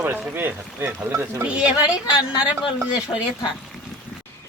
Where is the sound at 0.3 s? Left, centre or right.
Right.